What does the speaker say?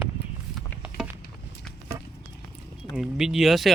બીજી હશે.